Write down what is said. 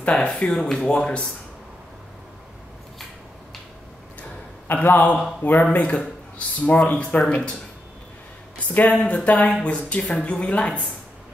Die filled with waters. And now we'll make a small experiment. Scan the dye with different UV lights.